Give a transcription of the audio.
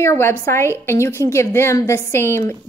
Your website, and you can give them the same